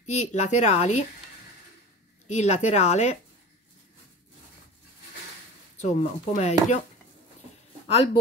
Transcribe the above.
I laterali, il laterale, insomma un po' meglio, al